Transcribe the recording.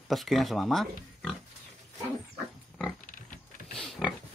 Para as crianças mamar?